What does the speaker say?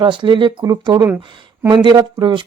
असलेले कुलूप तोडून मंदिरात प्रवेश.